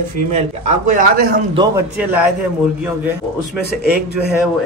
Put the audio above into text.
Female. आपको याद है हम दो बच्चे लाए थे मुर्गियों के, उसमें से एक जो है वो।